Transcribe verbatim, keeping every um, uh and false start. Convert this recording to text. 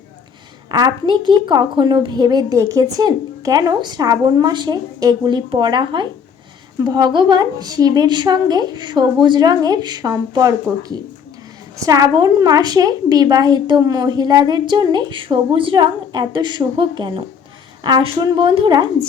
আপনি কি কখনো ভেবে দেখেছেন কেন শ্রাবণ মাসে এগুলি পরা হয়? ভগবান শিবের সঙ্গে সবুজ রঙের সম্পর্ক কী? শ্রাবণ মাসে বিবাহিত মহিলাদের জন্যে সবুজ রং এত শুভ কেন? আসুন বন্ধুরা।